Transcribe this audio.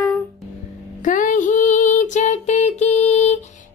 कहीं चटकी।